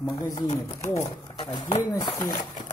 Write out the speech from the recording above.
Магазине по отдельности.